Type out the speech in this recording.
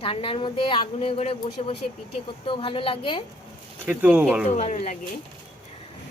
ঠান্ডার মধ্যে আগুনে করে বসে বসে পিঠে করতেও ভালো লাগে, খেতেও ভালো লাগে।